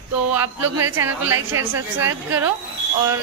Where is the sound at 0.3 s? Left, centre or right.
Centre.